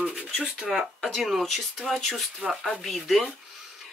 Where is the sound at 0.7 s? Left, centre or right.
Centre.